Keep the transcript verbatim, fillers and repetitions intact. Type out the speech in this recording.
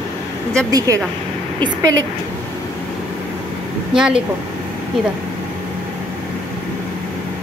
जब दिखेगा। इस पे लिख, यहाँ लिखो, इधर।